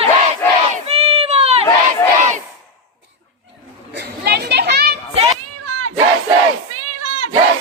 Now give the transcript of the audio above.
Justice! We want justice! Lend a hand. We want justice. We want.